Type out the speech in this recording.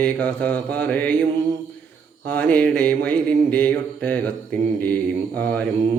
കഥ പറയും. ആനയുടെ മയിലിന്റെ ഒട്ടകത്തിന്റെയും ആരും.